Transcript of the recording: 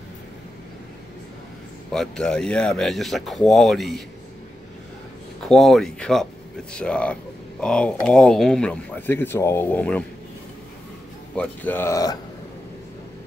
But yeah, man, just a quality cup. It's all aluminum. I think it's all aluminum. But